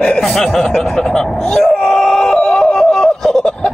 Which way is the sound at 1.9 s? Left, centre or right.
Centre.